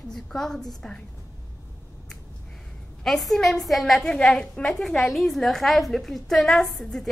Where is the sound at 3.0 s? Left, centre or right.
Centre.